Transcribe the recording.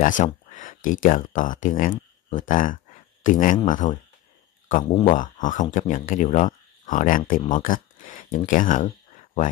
Đã xong, chỉ chờ tòa tuyên án, người ta tuyên án mà thôi. Còn bún bò họ không chấp nhận cái điều đó, họ đang tìm mọi cách, những kẽ hở. Và.